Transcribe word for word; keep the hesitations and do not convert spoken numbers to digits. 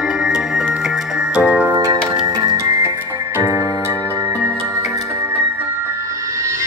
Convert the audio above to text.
(no speech)